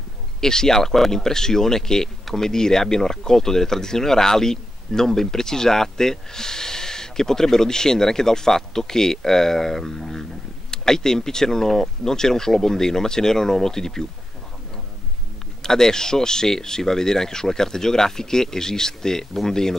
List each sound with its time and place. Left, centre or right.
0.4 s speech: centre
15.6 s speech: centre